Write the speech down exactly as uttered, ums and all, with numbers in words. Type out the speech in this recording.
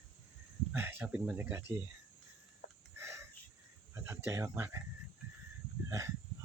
แหม่ช่างเป็นบรรยากาศที่ ประทับใจมากๆนะ